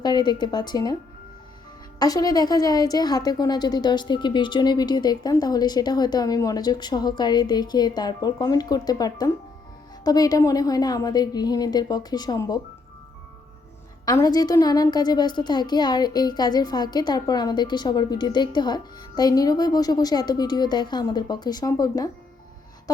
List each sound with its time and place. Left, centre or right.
0.0 s a woman's voice: centre
2.0 s a woman's voice: centre
14.0 s a woman's voice: centre